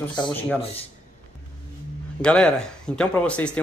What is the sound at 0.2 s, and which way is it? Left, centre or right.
Speech, centre.